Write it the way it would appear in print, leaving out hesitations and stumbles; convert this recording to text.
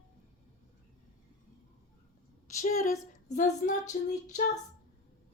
Через зазначений час.